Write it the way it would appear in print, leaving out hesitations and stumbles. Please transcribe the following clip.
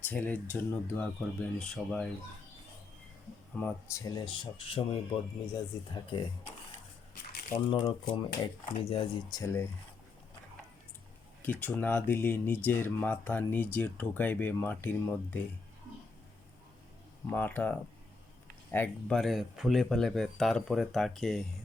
ছেলের জন্য দোয়া করবেন সবাই। আমার ছেলে সবসময় বদমেজাজি থাকে, অন্যরকম এক মেজাজি ছেলে। কিছু না দিলে নিজের মাথা নিজে ঠুকাইবে মাটির মধ্যে, মাটা একবারে ফুলে ফেলবে, তারপরে তাকে।